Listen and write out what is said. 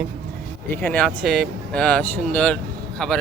এখানে আছে সুন্দর খাবারের।